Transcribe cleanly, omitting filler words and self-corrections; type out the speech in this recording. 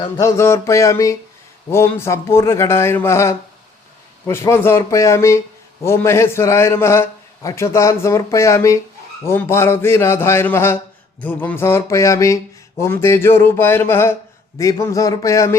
గంధం సమర్పయామి. ఓం సంపూర్ణగణాయ నమః. పుష్పం సమర్పయామి. ఓం మహేశ్వరాయ నమః. అక్షతాన్ సమర్పయామి. ఓం పార్వతీనాథాయ నమః. ధూపం సమర్పయామి. ఓం తేజోరూపాయ నమః. దీపం సమర్పయామి.